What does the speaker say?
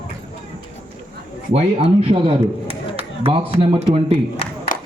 Why Anusha గారు, box number 20.